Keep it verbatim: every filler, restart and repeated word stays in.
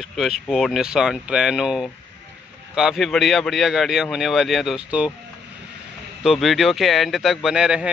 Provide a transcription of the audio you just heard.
Sport, Nissan ट्रेनो, काफ़ी बढ़िया बढ़िया गाड़ियाँ होने वाली हैं दोस्तों। तो वीडियो के एंड तक बने रहें।